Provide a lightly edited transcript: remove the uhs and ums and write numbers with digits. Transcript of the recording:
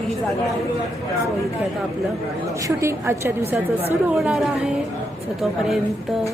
ही जागा आहे. सो इथे आता आपलं शूटिंग आजच्या दिवसाचं सुरू होणार आहे. सो तोपर्यंत.